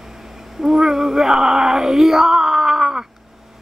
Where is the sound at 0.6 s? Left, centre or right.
Centre.